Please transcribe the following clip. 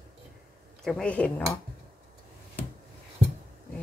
จะไม่เห็นเนาะ